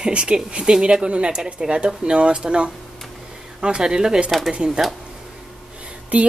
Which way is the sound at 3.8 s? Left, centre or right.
Centre.